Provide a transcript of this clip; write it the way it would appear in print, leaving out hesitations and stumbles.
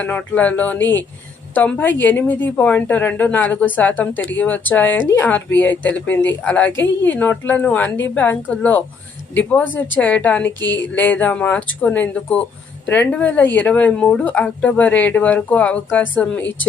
నోట్లలోని 98.24% తిరిగి వచ్చాయని ఆర్బీఐ తెలిపింది. అలాగే ఈ నోట్లను అన్ని బ్యాంకుల్లో డిపాజిట్ చేయడానికి లేదా మార్చుకునేందుకు 2023 అక్టోబర్ 7 వరకు అవకాశం ఇచ్చిన.